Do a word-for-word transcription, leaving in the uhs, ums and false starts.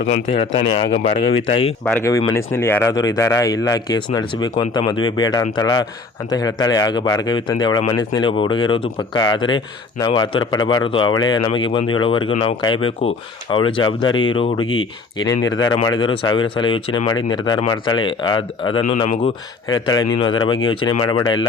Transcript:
ಅಂತ ಹೇಳ್ತಾನೆ. ಆಗ ಭಾರ್ಗವಿ ತಾಯಿ, ಭಾರ್ಗವಿ ಮನಸ್ಸಿನಲ್ಲಿ ಯಾರಾದರೂ ಇದ್ದಾರಾ? ಇಲ್ಲ, ಕೇಸು ನಡೆಸಬೇಕು ಅಂತ ಮದುವೆ ಬೇಡ ಅಂತಾಳ ಅಂತ ಹೇಳ್ತಾಳೆ. ಆಗ ಭಾರ್ಗವಿ ತಂದೆ, ಅವಳ ಮನಸ್ಸಿನಲ್ಲಿ ಒಬ್ಬ ಹುಡುಗ ಇರೋದು ಪಕ್ಕ. ಆದರೆ ನಾವು ಆತುರ ಪಡಬಾರದು. ಅವಳೇ ನಮಗೆ ಬಂದು ಹೇಳುವವರೆಗೂ ನಾವು ಕಾಯಬೇಕು. ಅವಳು ಜವಾಬ್ದಾರಿ ಇರೋ ಹುಡುಗಿ. ಏನೇ ನಿರ್ಧಾರ ಮಾಡಿದರೂ ಸಾವಿರ ಸಲ ಯೋಚನೆ ಮಾಡಿ ನಿರ್ಧಾರ ಮಾಡ್ತಾಳೆ. ಅದನ್ನು ನಮಗೂ ಹೇಳ್ತಾಳೆ. ನೀನು ಅದರ ಬಗ್ಗೆ ಯೋಚನೆ ಮಾಡಬೇಡ. ಎಲ್ಲ.